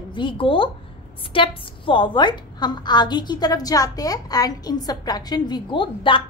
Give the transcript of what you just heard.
We go steps forward, हम आगे की तरफ जाते हैं, and in subtraction we go back.